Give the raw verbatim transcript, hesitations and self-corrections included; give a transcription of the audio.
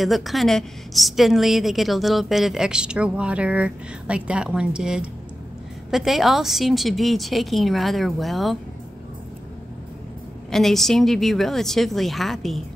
They look kind of spindly. They get a little bit of extra water like that one did. But they all seem to be taking rather well. And they seem to be relatively happy.